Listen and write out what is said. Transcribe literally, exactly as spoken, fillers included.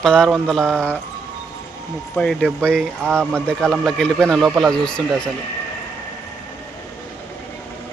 పదహారు వందల ముప్పై డెబ్బై ఆ మధ్యకాలంలోకి వెళ్ళిపోయిన లోపల చూస్తుంటే అసలు.